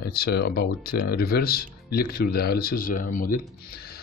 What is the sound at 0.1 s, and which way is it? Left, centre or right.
Speech, left.